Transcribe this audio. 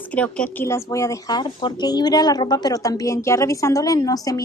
Creo que aquí las voy a dejar porque iba a ir a la ropa, pero también ya revisándole no se me